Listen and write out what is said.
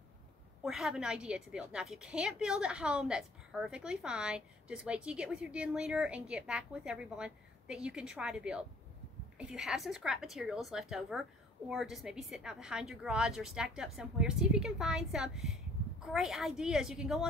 Or have an idea to build. Now, if you can't build at home, that's perfectly fine. Just wait till you get with your den leader and get back with everyone that you can try to build. If you have some scrap materials left over, or just maybe sitting out behind your garage or stacked up somewhere, see if you can find some great ideas. You can go